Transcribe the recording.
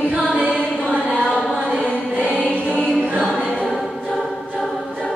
Coming, one out, one in, they keep coming.